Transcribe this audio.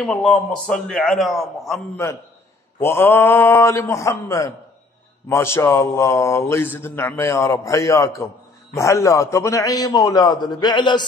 اللهم صل على محمد وآل محمد. ما شاء الله، الله يزيد النعمة يا رب. حياكم محلات أبو نعيم أولاد اللي بيع.